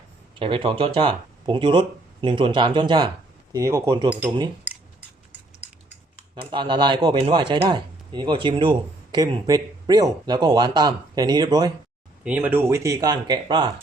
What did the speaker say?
ใส่ไป2ช้อนชาผงชูรส1/3ช้อนชาทีนี้ก็คนส่วนผสมนี้ น้ำตาลละลายก็เป็นว่าใช้ได้ ทีนี้ก็ชิมดูเค็มเผ็ดเปรี้ยวแล้วก็หวานตามแค่นี้เรียบร้อย ทีนี้มาดูวิธีการแกะปลา